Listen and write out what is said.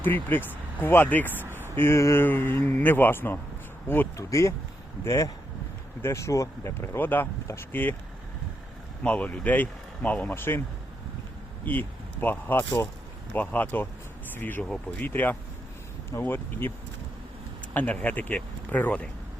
Триплекс, квадрикс, неважно. От туди, де що, де природа, пташки, мало людей, мало машин і багато, багато свіжого повітря, от, і енергетики природи.